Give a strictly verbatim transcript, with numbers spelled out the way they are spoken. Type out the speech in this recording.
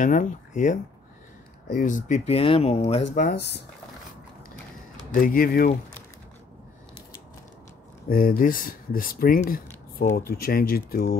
Channel here. I use P P M or S B A S. They give you uh, this, the spring for to change it to.